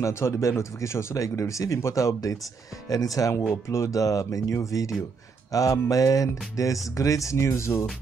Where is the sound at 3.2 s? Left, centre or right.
Left.